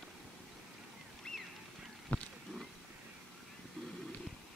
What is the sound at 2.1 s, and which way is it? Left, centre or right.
Wild animals, left.